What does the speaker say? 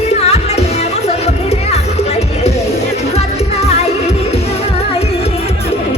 หาใครแม่บ่สนบ่แค่ไกลเอ่ยคันไหนเอ่ย